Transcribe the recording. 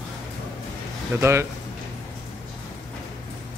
여덟.